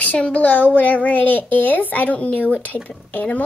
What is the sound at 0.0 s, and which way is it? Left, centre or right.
A child's voice, left.